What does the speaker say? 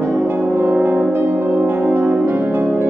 (no speech)